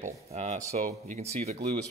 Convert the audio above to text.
So you can see the glue is